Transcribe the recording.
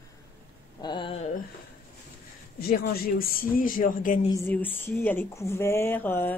J'ai rangé aussi, j'ai organisé aussi, il y a les couverts.